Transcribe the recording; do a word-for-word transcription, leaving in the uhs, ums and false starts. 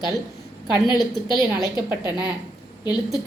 கண்ணெழுத்துக்கள் என அழைக்கப்பட்டன. எழுத்துக்களின்.